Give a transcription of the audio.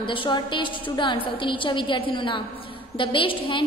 The shortest student, સૌથી નીચા વિદ્યાર્થીનું નામ. The best hand.